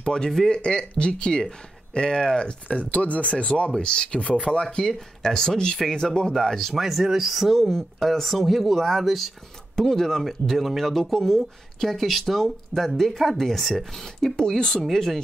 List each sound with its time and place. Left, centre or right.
0.0 s speech: left
3.7 s speech: left
4.4 s speech: centre
6.7 s speech: centre
9.8 s speech: centre